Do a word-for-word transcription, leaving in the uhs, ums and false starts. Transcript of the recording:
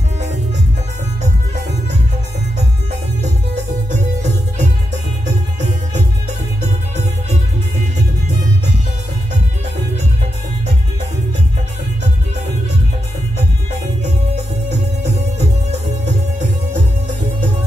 (no speech)